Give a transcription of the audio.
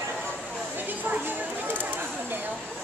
Waiting for you. Waiting for you now.